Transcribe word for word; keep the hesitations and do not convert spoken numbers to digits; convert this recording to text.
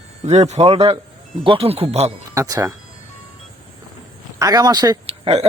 যে ফলটার গঠন খুব ভালো। আচ্ছা, আগাম আসে।